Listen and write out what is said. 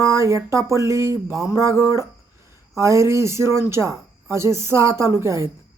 एटापल्ली, भामरागड, अहेरी, सिरोंचा असे 6 तालुके आहेत.